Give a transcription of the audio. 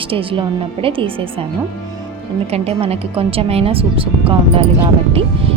స్టేజ్లో ఉన్నప్పుడే తీసేసాను, ఎందుకంటే మనకి కొంచెమైనా సూప్ సూప్గా ఉండాలి కాబట్టి.